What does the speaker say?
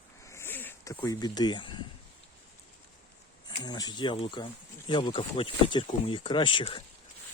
Такої біди. Значить, яблука. Яблука входять в п'ятірку моїх кращих.